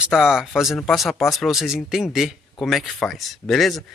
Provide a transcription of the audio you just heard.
Está fazendo passo a passo para vocês entenderem como é que faz, beleza?